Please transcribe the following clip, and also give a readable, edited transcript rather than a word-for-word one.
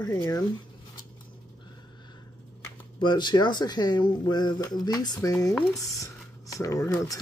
Hand. But she also came with these things. So we're going to